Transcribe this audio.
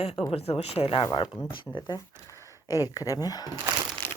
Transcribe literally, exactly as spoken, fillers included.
Ivır zıvır şeyler var bunun içinde de. El kremi.